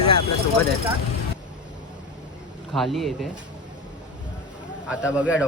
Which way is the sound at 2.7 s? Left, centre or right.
Centre.